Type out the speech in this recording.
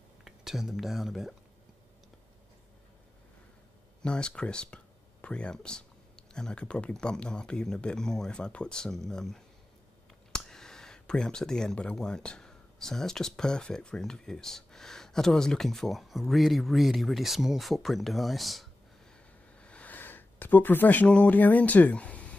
Turn them down a bit. Nice crisp preamps, and I could probably bump them up even a bit more if I put some preamps at the end, but I won't. So that's just perfect for interviews. That's what I was looking for, a really, really, really small footprint device to put professional audio into.